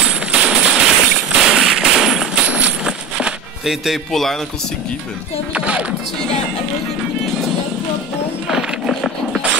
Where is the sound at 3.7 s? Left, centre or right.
Centre.